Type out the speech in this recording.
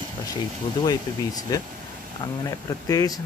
പക്ഷേ ഈ പുതുവൈപ്പ് ബീച്ചിൽ അങ്ങനെ പ്രത്യേകിച്ച്.